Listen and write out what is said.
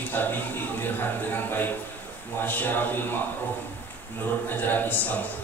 Binti Umirhan dengan baik, muasyarah bil ma'ruf menurut ajaran Islam.